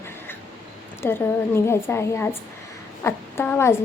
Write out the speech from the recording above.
तर निघायचं आहे आज. आत्ता वाजले.